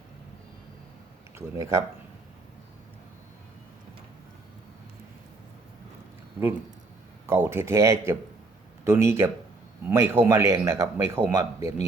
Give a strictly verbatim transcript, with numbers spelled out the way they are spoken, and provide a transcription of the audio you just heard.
สวยไหมครับ รุ่น เก่าแท้ๆจะ ตัวนี้จะ ไม่เข้ามาแรงนะครับ ไม่เข้ามาแบบนี้